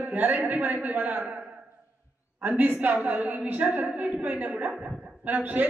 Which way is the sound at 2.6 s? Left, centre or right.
Right.